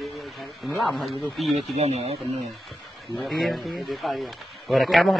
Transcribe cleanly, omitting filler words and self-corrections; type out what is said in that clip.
Ini lama gitu. Iya, tiga ni, kena. Iya, iya. Rekam.